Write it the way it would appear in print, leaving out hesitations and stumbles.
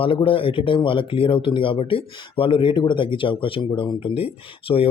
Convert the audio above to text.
వాళ్ళు కూడా at a time వాళ్ళకి క్లియర్ అవుతుంది కాబట్టి వాళ్ళు రేటు కూడా తగ్గించే అవకాశం కూడా ఉంటుంది. సో.